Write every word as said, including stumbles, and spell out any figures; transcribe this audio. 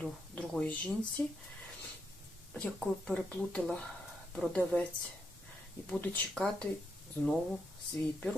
Другої жінці, яку переплутала продавець, і буду чекати знову свій пирог.